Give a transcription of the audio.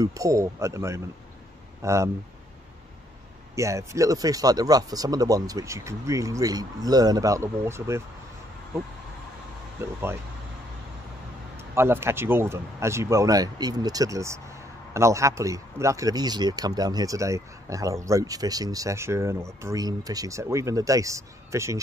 poor at the moment. Yeah, little fish like the ruffe are some of the ones which you can really, really learn about the water with. Oh, little bite. I love catching all of them, as you well know, even the tiddlers. And I'll happily, I mean, I could have easily have come down here today and had a roach fishing session or a bream fishing session, or even the dace fishing.